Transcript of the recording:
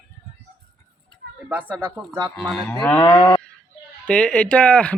এই বাচ্চাটা খুব জাত মানে। তে এটা।